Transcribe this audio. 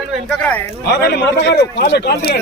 ఆగండి మాతగారు, కాలు కాలు తీయండి.